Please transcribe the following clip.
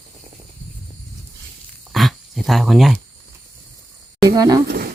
อ่ะใส่ตาก่อนยาย ก่อนเนาะ